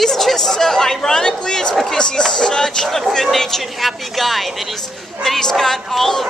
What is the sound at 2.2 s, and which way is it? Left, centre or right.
Music, centre.